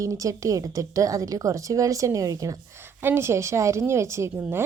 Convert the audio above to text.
ചീനിച്ചട്ടി എടുത്തിട്ട് അതിൽ കുറച്ച് വെളിച്ചെണ്ണ ഒഴിക്കണം. അതിന് ശേഷം അരിഞ്ഞു വെച്ചിരിക്കുന്ന.